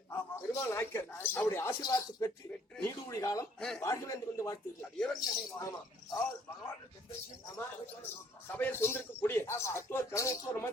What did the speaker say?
பெருமாள் நாயக்கர் அவருடைய ஆசீர்வாதத்தை பெற்று நீடூழி காலம் வாழ்க வேண்டும் என்று வாழ்த்துகிறேன். ஆமா. ஆமா. சபையில் சொந்திருக்கக்கூடிய கற்றோர் கருணைத்தோர்.